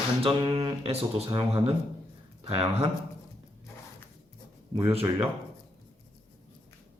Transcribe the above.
한전에서도 사용하는 다양한 무효전력.